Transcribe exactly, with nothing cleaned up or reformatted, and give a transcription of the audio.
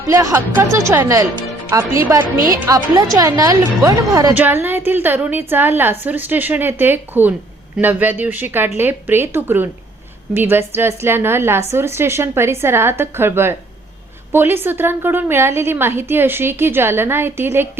आपल्या हक्काचं चॅनल, आपली बातमी, आपलं चॅनल वन भारत. जालना येथील तरुणीचा लासूर स्टेशन येथे खून, नवव्या दिवशी काढले प्रेत उकरून. विवस्त्र असल्यानं लासूर स्टेशन परिसरात खळबळ. पोलीस सूत्रांकडून मिळालेली माहिती अशी की जालना येथील एक.